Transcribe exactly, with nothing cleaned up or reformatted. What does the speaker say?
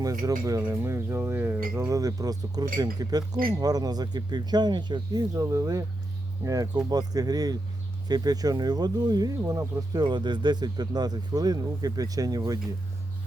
Ми зробили? Ми взяли, залили просто крутим кип'ятком, гарно закипів чайничок і залили е, ковбаски гриль кип'яченою водою, і вона простояла десь десять-п'ятнадцять хвилин у кип'яченій воді.